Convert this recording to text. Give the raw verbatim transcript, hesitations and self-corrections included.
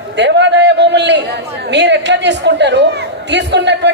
దేవాదాయ భూముల్ని మీరు ఎట్లా తీసుకుంటారు? తీసుకున్నటువంటి.